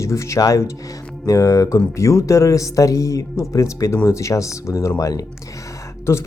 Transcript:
Вивчають комп'ютери старі. Ну, в принципі, я думаю, на цей час вони нормальні. Тут, в